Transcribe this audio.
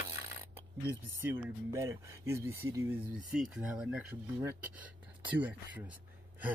USB-C would have been better. USB-C to USB-C because I have an extra brick. Got two extras.